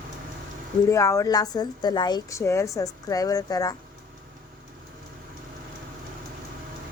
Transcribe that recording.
Video आवडला असेल तर like, share, subscriber करा.